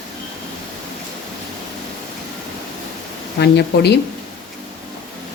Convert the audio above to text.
മഞ്ഞൾപ്പൊടിയും.